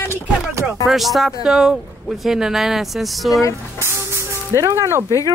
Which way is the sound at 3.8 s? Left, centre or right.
Right.